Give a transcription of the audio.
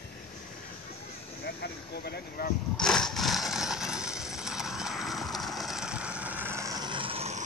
แล้วทันโกไปแล้วหนึ่งลำ